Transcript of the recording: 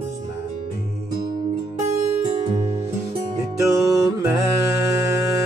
Was my name. It don't matter.